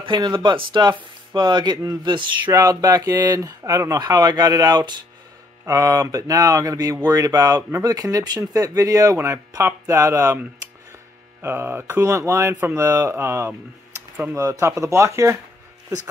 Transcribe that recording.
Pain in the butt stuff, getting this shroud back in. I don't know how I got it out, but now I'm going to be worried about, remember the conniption fit video when I popped that coolant line from the top of the block here? This